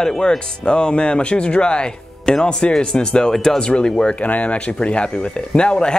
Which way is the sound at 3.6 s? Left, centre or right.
Centre.